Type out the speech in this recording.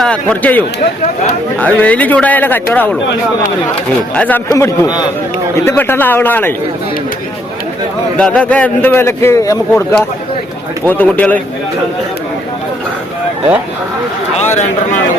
കുറച്ച് ചെയ്യും. അത് വെയിൽ ചൂടായാലേ കച്ചവടമാവുള്ളൂ. അത് സമയം പിടിക്കും. ഇത് പെട്ടെന്ന് ആവണാണേ. അതൊക്കെ എന്ത് വിലക്ക് നമുക്ക് കൊടുക്കാം പോത്തും കുട്ടികള്? ഏ? ആ, രണ്ടെണ്ണം.